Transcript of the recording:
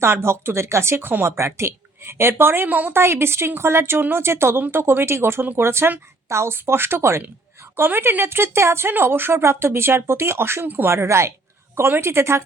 তাঁর ভক্তদের কাছে ক্ষমা প্রার্থী। এরপরে মমতা এই বিশৃঙ্খলার জন্য যে তদন্ত কমিটি গঠন করেছেন তাও স্পষ্ট করেন। কমিটির নেতৃত্বে আছেন অবসরপ্রাপ্ত বিচারপতি অসীম কুমার রায়। কমিটিতে থাকছেন।